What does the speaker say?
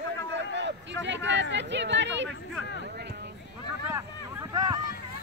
You, Jacob, that's you, buddy. Good. Look for pass. Look for pass.